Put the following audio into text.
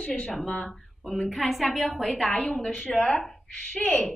是什么？我们看下边回答用的是 she。